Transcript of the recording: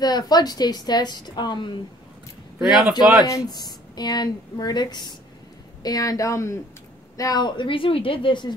The fudge taste test. Bring on the fudge. Joanne's and Murdick's. And now the reason we did this is